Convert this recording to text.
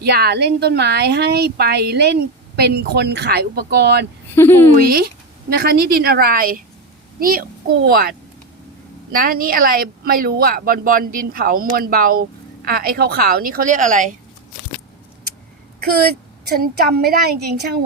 อย่าเล่นต้นไม้ให้ไปเล่นเป็นคนขายอุปกรณ์ ปุ๋ยนะคะ นี่ดินอะไร นี่กวด นะ นี่อะไรไม่รู้อ่ะ บอลบอลดินเผามวลเบา อ่ะไอ้ขาวๆนี่เขาเรียกอะไร คือฉันจำไม่ได้จริงๆช่าง